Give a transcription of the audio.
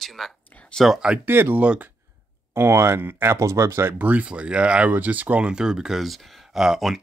So I did look on Apple's website briefly. I was just scrolling through because on